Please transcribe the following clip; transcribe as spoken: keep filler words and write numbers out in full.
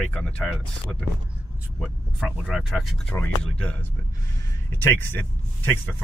Brake on the tire that's slipping, which is what front wheel drive traction control usually does, but it takes it takes the